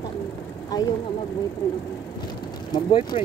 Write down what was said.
Ayaw nga mag-boyfriend ako. Mag-boyfriend.